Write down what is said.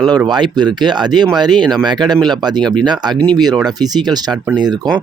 நல்ல ஒரு வாய்ப்பு இருக்குது. அதே மாதிரி நம்ம அகாடமியில் பார்த்தீங்க அப்படின்னா அக்னிவீரோட ஃபிசிக்கல் ஸ்டார்ட் பண்ணியிருக்கோம்.